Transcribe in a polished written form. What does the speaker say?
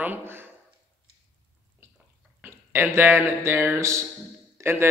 And then